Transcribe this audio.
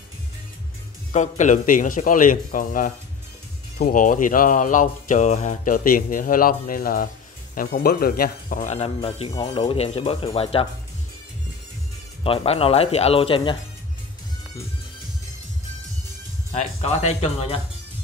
Có cái lượng tiền nó sẽ có liền, còn thu hộ thì nó lâu, chờ tiền thì hơi lâu nên là em không bớt được nha. Còn anh em mà chuyển khoản đủ thì em sẽ bớt được vài trăm. Rồi bác nào lấy thì alo cho em nha. Đấy, có thấy chân rồi nha.